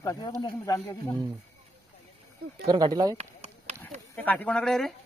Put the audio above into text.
काठी कोण जाण. करून काठीला एक. ते काठी कोणाकडे आहे रे?